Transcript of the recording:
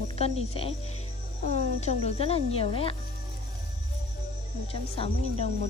Một cân thì sẽ trồng được rất là nhiều đấy ạ. 160.000 đồng một.